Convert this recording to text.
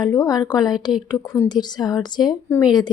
আলু আর কলাইটা একটু খুন্তির সাহায্যে মেরে দেব।